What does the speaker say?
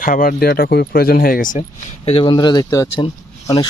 খাবার দেওয়াটা খুবই প্রয়োজন হয়ে গেছে। এই যে বন্ধুরা দেখতে পাচ্ছেন অনেক।